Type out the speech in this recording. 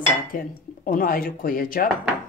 Zaten onu ayrı koyacağım.